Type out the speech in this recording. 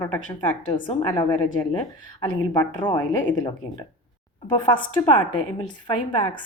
Protection ഫാക്ടേഴ്സും aloe vera gel അല്ലെങ്കിൽ butter oil ഇതിലൊക്കെ ഉണ്ട്. അപ്പോൾ first part emulsifying wax.